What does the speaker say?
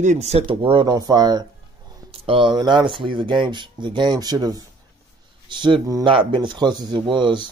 Didn't set the world on fire. And honestly, the game should not been as close as it was.